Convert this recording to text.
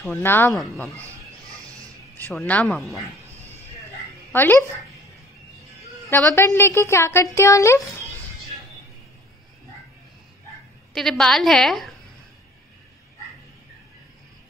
सोना मम्मम, सोना मम्मम। Olive, rubber band लेके क्या करती है ऑलिव? तेरे बाल है।